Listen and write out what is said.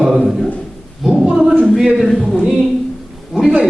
하거든요. 무엇보다도 준비해야 될 부분이 우리가.